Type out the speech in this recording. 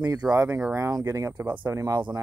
Me driving around, getting up to about 70 miles an